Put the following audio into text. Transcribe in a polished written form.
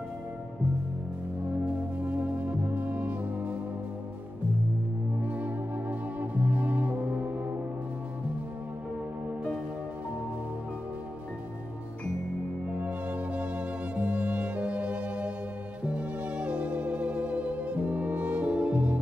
(no speech)